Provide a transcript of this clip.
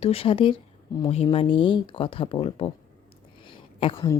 দুসাদের মহিমা নিয়েই কথা বলবো। এখন।